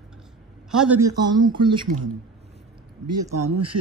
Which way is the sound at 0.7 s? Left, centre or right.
Centre.